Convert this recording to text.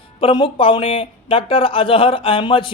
प्रमुख पाहुणे डॉक्टर अजहर अहमद.